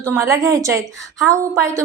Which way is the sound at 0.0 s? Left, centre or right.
Centre.